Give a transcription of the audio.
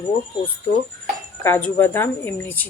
পোস্ত, কাজু বাদাম, এমনি।